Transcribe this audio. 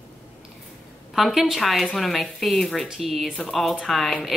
Pumpkin chai is one of my favorite teas of all time.